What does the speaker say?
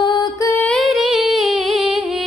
करे।